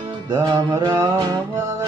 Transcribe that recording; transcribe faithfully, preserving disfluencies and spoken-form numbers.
და მრავალ.